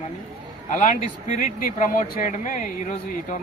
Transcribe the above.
అలాంటి స్పిరిట్ని ప్రమోట్ చేయడమే ఈరోజు ఈ టోర్నమెంట్.